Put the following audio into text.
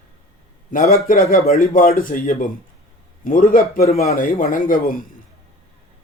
நவக்கிரக வழிபாடு செய்யவும். முருகப்பெருமானை வணங்கவும்.